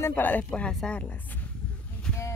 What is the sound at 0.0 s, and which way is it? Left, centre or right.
Speech, left.